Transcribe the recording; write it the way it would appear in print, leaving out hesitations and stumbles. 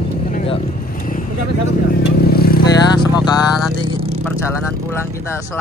Yuk. Oke ya, semoga nanti perjalanan pulang kita selamat.